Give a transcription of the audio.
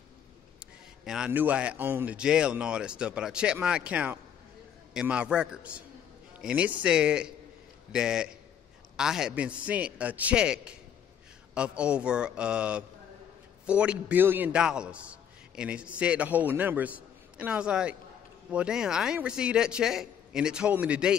And I knew I had owned the jail and all that stuff, but I checked my account and my records, and it said that I had been sent a check of over $40 billion, and it said the whole numbers, and I was like, well, damn, I ain't received that check. And it told me the date.